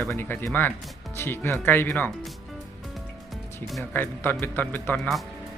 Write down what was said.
บัดนี้ก็สิมาฉีกเนื้อไก่พี่น้อง ฉีกเนื้อไก่เป็นตอนเป็นตอนเป็นตอนเนาะ